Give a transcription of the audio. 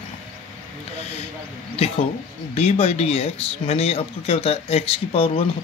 देखो d by D x, मैंने आपको क्या बताया, x की पावर 1।